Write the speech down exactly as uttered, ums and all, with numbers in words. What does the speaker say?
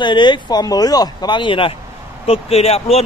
đê ích form mới rồi, các bác nhìn này, cực kỳ đẹp luôn.